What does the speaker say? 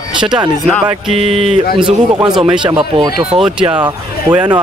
Shetani zinabaki mzunguko kwanza umeisha, ambapo tofauti ya uwiano.